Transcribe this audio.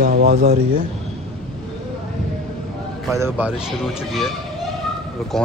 आवाज़ आ रही है। भाई, बारिश शुरू हो चुकी है। कौन?